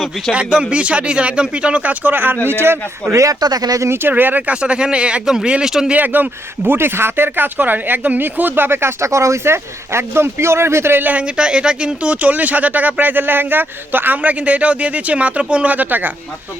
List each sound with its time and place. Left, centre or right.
0.3 s speech: centre; by 3.2 s right
3.2 s speech: right
3.8 s speech: right
4.1 s speech: right; by 5.9 s centre
5.9 s speech: right
6.7 s speech: right
11.0 s speech: right